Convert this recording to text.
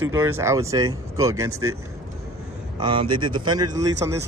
Two doors, I would say go against it. They did the fender deletes on this.